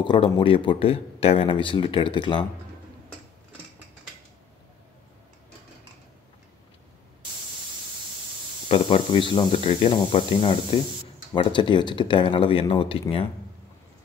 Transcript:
குக்கரோட மூடியை போட்டு தேவையான விசில் விட்டு எடுத்துக்கலாம். இப்போ அது பருப்பு விசில் வந்துட்டுருக்கு. நம்ம பார்த்திங்கன்னா அடுத்து வடைச்சட்டியை வச்சுட்டு தேவையான அளவு எண்ணெய் ஊற்றிக்கங்க.